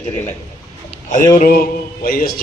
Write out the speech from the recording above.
జరిగినాయి. అదెవరు? వైఎస్.